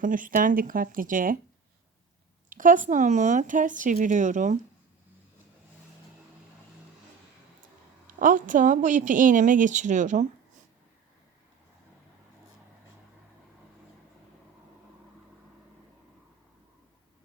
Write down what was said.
Üstten dikkatlice. Kasnağımı ters çeviriyorum. Altta bu ipi iğneme geçiriyorum.